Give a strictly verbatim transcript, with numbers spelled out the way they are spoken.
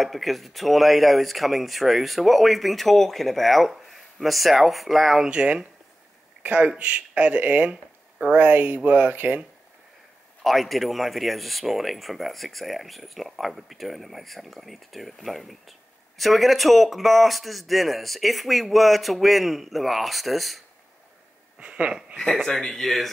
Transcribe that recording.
Because the tornado is coming through. So what we've been talking about, myself lounging, Coach editing, Ray working. I did all my videos this morning from about six A M, so it's not I would be doing them, I just haven't got any to do at the moment. So we're gonna talk Masters dinners. If we were to win the Masters... It's only years.